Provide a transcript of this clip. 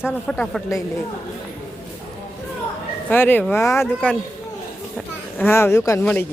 ચાલો, ફટાફટ લઈ લઈએ. અરે વાહ, દુકાન, હા, દુકાન મળી ગઈ.